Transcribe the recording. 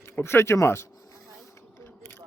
Вообще тімас.